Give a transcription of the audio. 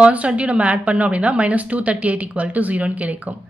கான்ஸ்டன்ட்டையும் நம்ம ஆட் பண்ணோம் அப்படின்னா -238 equal to 0ன்னு கிடைக்கும்.